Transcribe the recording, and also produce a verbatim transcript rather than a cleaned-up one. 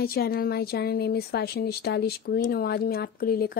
Channel my channel name is Fashion Stylish Queen और आज मैं आपके लिए लेकर।